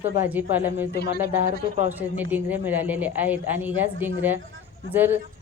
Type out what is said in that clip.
भाजीपाला मिळतो. मला 10 रुपये पावशेरने डिंगऱ्या मिळालेल्या आहेत आणि ह्याच डिंगऱ्या जर.